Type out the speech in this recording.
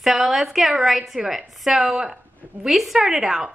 So let's get right to it. So we started out.